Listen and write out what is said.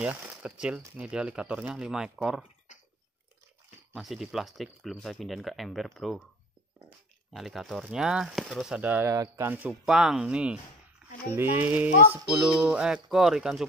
Ya, kecil. Ini dia aligatornya 5 ekor. Masih di plastik, belum saya pindahin ke ember, bro. Ini aligatornya. Terus ada ikan cupang nih. Beli 10 ekor ikan cupang.